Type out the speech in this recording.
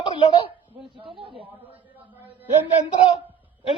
ഇല്ലവിടെ. എന്താ?